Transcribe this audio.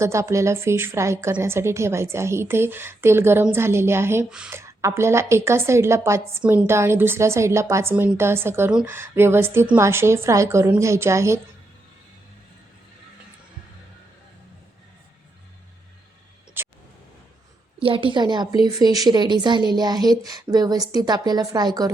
आपल्याला fish fry करण्यासाठी ठेवायचे आहे. इथे तेल गरम झालेले आहे. आपल्याला एका साईडला 5 मिनटं आणि दुसऱ्या साईडला 5 मिनटं असं करून व्यवस्थित मासे फ्राय करून घ्यायचे आहेत. या ठिकाणी आपले फिश रेडी झालेले आहेत. व्यवस्थित आपल्याला फ्राय करून.